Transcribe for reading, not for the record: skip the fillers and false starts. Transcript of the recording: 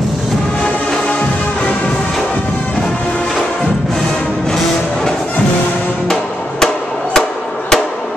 (no speech)